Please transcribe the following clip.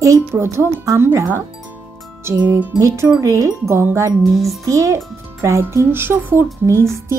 এই প্রথম আমরা যে মেট্রো রেল গঙ্গার নিচ দিয়ে প্রায় 300 ফুট নিচ দিয়ে।